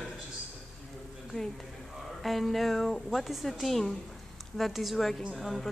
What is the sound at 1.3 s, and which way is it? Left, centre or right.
Speech, centre.